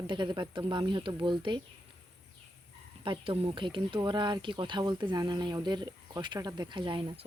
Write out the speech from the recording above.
দেখাতে পারতাম বা আমি হয়তো বলতে পারতাম মুখে, কিন্তু ওরা আর কি কথা বলতে জানে না, ওদের কষ্টটা দেখা যায় না।